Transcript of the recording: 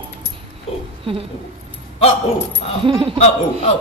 Oh.